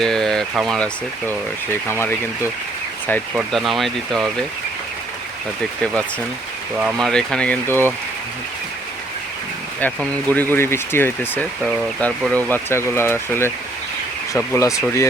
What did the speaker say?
খামার আছে, তো সেই খামারে কিন্তু সাইড পর্দা নামাই দিতে হবে, তা দেখতে পাচ্ছেন। তো আমার এখানে কিন্তু এখন গুড়ি গুড়ি বৃষ্টি হইতেছে, তো তারপরেও বাচ্চাগুলো আসলে সবগুলা ছড়িয়ে।